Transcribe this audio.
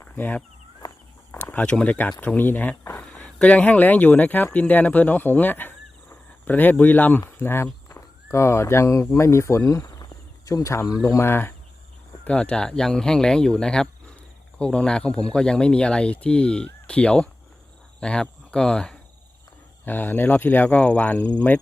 นะครับ พาชมบรรยากาศตรงนี้นะฮะ ก็ยังแห้งแล้งอยู่นะครับ ดินแดนอำเภอหนองหงส์เนี่ย ประเทศบุรีรัมย์นะครับ ก็ยังไม่มีฝน ชุ่มฉ่ำลงมา ก็จะยังแห้งแล้งอยู่นะครับ โคกหนองนาของผมก็ยังไม่มีอะไรที่เขียว นะครับ ก็ ในรอบที่แล้วก็หว่านเม็ด